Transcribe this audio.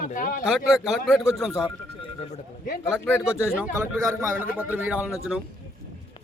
కలెక్టరేట్కి వచ్చినాం సార్. కలెక్టరేట్కి వచ్చేసినాం. కలెక్టర్ గారికి మా వినతి పత్రం ఇవ్వాలని వచ్చినాం.